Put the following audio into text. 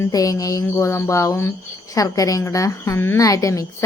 തേങ്ങയും ഗോതമ്പാവും ശർക്കരയും കൂടെ നന്നായിട്ട് മിക്സ്.